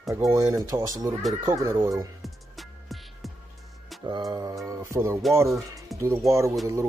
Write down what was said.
I go in and toss a little bit of coconut oil. For the water, do the water with a little